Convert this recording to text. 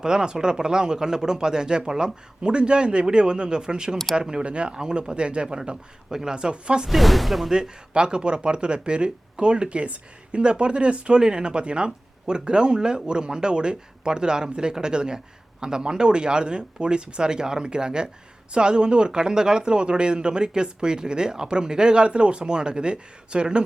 அப்போ தான் நான் சொல்கிற படம்லாம் உங்கள் கண்ணில் படம் பார்த்து என்ஜாய் பண்ணலாம். முடிஞ்சால் இந்த வீடியோ வந்து உங்கள் ஃப்ரெண்ட்ஸுக்கும் ஷேர் பண்ணி விடுங்க, அவங்களும் பார்த்து என்ஜாய் பண்ணட்டும். ஓகேங்களா? ஸோ ஃபஸ்ட்டு லிஸ்ட்டில் வந்து பார்க்க போகிற படத்தோட பேர் கோல்டு கேஸ். இந்த படத்துடைய ஸ்டோரி என்ன பார்த்தீங்கன்னா, ஒரு கிரவுண்டில் ஒரு மண்டவோடு படத்தோட ஆரம்பத்திலே கிடக்குதுங்க. அந்த மண்டவோடு யாருதுன்னு போலீஸ் விசாரிக்க ஆரம்பிக்கிறாங்க. ஸோ அது வந்து ஒரு கடந்த காலத்தில் ஒருத்தருடையதுன்ற மாதிரி கேஸ் போயிட்டு இருக்குது. அப்புறம் நிகழ்காலத்தில் ஒரு சம்பவம் நடக்குது. ஸோ ரெண்டும்